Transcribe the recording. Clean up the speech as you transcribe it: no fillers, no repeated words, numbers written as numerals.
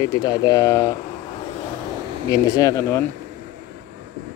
Tidak ada minusnya teman-teman.